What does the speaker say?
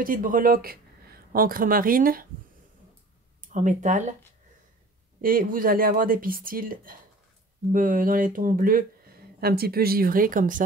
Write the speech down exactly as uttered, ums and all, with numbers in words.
Petite breloque encre marine en métal. Et vous allez avoir des pistils dans les tons bleus un petit peu givrés comme ça.